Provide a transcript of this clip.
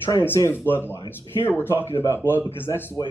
Transcends bloodlines. Here we're talking about blood because that's the way